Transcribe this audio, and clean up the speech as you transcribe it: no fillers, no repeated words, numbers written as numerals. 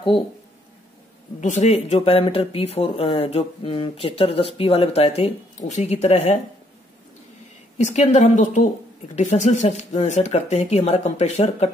को दूसरे जो पैरामीटर P4 जो 7510P वाले बताए थे उसी की तरह है। इसके अंदर हम दोस्तों एक डिफरेंशियल सेट करते हैं कि हमारा कंप्रेसर कट।